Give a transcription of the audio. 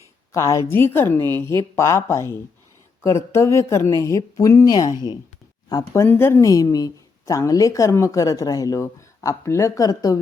काळजी करणे हे पाप आहे, कर्तव्य करणे हे पुण्य आहे. आपण जर नेहमी चांगले कर्म करत राहिलो, आपलं कर्तव्य.